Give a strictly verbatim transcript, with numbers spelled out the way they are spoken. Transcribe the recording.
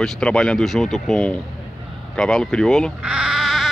Hoje trabalhando junto com o Cavalo Crioulo.